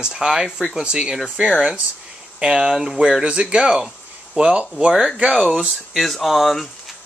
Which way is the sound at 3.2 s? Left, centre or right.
Centre.